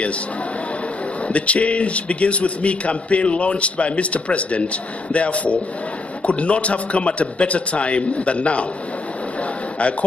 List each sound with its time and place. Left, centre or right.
1.3 s a man's voice: left